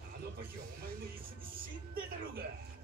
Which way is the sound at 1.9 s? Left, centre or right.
Right.